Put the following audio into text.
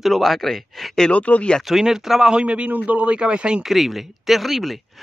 Te lo vas a creer. El otro día estoy en el trabajo y me viene un dolor de cabeza increíble, terrible.